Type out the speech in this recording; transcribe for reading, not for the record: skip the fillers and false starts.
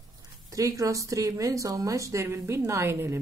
3 cross 3 means how much? There will be 9 elements.